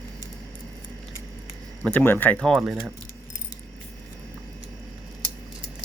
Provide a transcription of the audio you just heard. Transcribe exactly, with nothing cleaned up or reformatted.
มันจะเหมือนไข่ทอดเลยนะครับ